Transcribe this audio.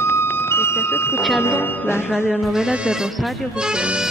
Estás escuchando las radionovelas de Rosario Gutiérrez.